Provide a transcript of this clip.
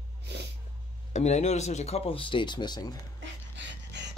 I mean, I noticed there's a couple of states missing.